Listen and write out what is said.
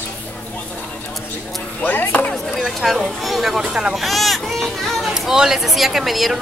Es que me iba a echar una gorrita a la boca. Oh, les decía que me dieron.